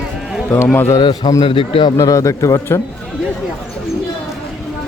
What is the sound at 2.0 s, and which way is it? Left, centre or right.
Speech, left.